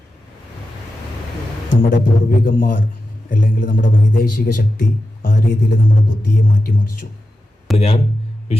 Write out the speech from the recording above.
നമ്മുടെ പൂർവികന്മാർ അല്ലെങ്കിൽ നമ്മുടെ വൈദേശിക ശക്തി ആ രീതിയിൽ നമ്മുടെ ബുദ്ധിയെ മാറ്റിമറിച്ചു. ഞാൻ.